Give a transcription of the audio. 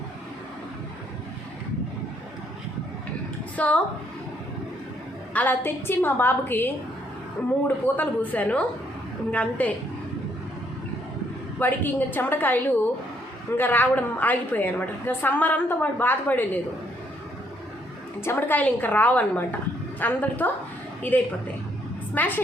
So అలా తెచ్చి మా బాబుకి 3 పూతలు పూసాను. ఇంకంతే, వాడికి ఇంకా చెమటకాయలు ఇంకా రావడం ఆగిపోయాయి అనమాట. ఇంకా సమ్మర్ అంతా వాడు బాధపడలేదు, చెమటకాయలు ఇంకా రావు అనమాట, అందరితో ఇదైపోతాయి, స్మాష్.